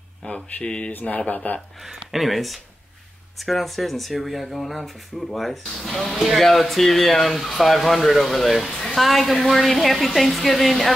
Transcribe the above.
Oh, she's not about that. Anyways, let's go downstairs and see what we got going on for food-wise. We got the TV on 500 over there. Hi, good morning. Happy Thanksgiving,